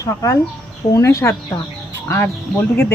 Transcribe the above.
সকাল 6:45, আর বল্টুকে।